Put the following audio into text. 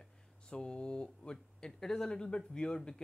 So it is a little bit weird.